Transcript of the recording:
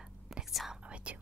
Next time I will do.